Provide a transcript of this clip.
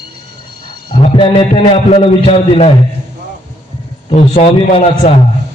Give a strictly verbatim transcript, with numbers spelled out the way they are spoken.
आपल्या नेत्याने आपल्याला विचार दिलाय तो स्वाभिमानाचा.